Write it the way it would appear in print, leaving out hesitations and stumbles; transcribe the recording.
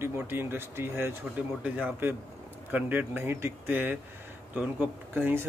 मोटी इंडस्ट्री है, छोटे मोटे जहाँ पे कैंडिडेट नहीं टिकते हैं, तो उनको कहीं से।